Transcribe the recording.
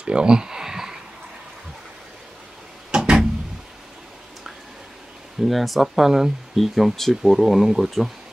그냥 사파는 이 경치 보러 오는 거죠.